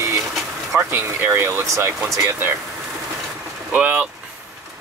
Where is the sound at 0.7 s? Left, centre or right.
Right.